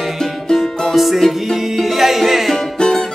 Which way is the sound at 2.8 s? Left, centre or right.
Left.